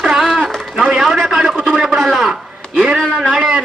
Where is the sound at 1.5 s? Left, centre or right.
Centre.